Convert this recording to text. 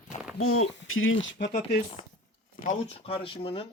Bu pirinç, patates, havuç karışımının.